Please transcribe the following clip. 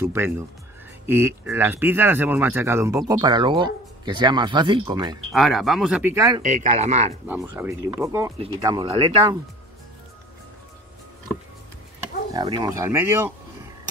Estupendo. Y las pizzas las hemos machacado un poco para luego que sea más fácil comer. Ahora vamos a picar el calamar. Vamos a abrirle un poco, le quitamos la aleta. Le abrimos al medio.